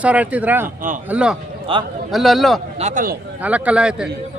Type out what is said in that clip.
ಸಾವಿರ ಹೇಳ್ತಿದ್ರಾ? ಅಲ್ಲೋ? ಅಲ್ಲೋ ಅಲ್ಲೋ? ನಾಲ್ಕಲ್ಲು. ನಾಲ್ಕಲ್ಲ ಐತೆ.